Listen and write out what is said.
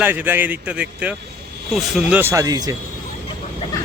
লাগছে দেখ এই দিকটা দেখতে, খুব সুন্দর সাজিয়েছে।